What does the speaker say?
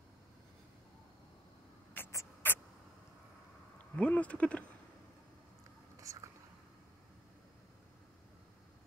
Bueno, esto que trae. Está sacando.